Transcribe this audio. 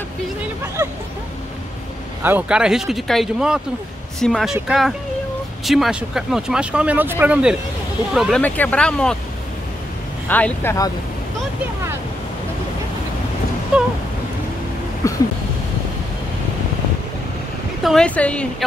Aí o cara é risco de cair de moto, se machucar, te machucar. Não, te machucar é o menor dos problemas dele. O problema é quebrar a moto. Ah, ele que tá errado, né? Todo errado. Então esse aí é